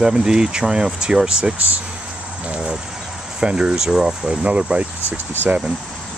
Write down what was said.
70 Triumph TR6. Fenders are off another bike, 67.